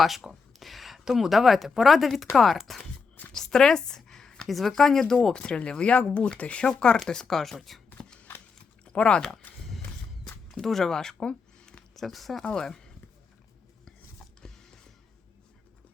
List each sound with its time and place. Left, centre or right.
0.0 s a woman's voice: centre
7.9 s shuffling cards: centre
8.8 s speech: centre
10.5 s speech: centre
11.9 s a woman's voice: centre
14.4 s music: centre